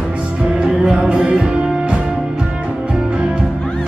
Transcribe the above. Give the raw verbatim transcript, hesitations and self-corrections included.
Stranger, I wait.